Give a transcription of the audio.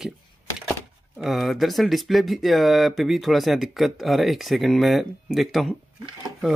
दरअसल डिस्प्ले भी पे भी थोड़ा सा दिक्कत आ रहा है, एक सेकंड में देखता हूँ।